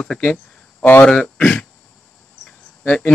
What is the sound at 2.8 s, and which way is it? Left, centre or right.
Speech, left.